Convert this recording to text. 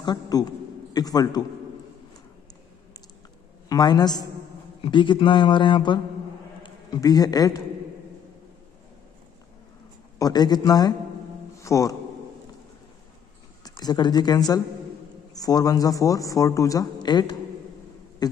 का 2 equal to minus B कितना है हमारे यहाँ पर, बी है 8 और ए कितना है 4। इसे कर दीजिए कैंसिल, 4 1 ज़ा 4, 4 2 ज़ा 8।